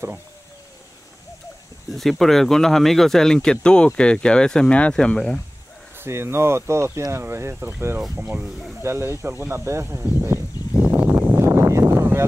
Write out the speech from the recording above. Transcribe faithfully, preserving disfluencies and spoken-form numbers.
Sí, porque algunos amigos es la inquietud que, que a veces me hacen, ¿verdad? Sí, no todos tienen registro, pero como ya le he dicho algunas veces, este, el registro